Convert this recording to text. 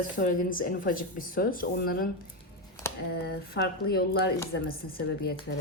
Söylediğiniz en ufacık bir söz onların farklı yollar izlemesine sebebiyet verebilir.